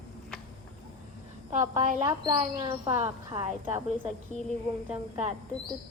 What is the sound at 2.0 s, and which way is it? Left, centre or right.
Speech, centre.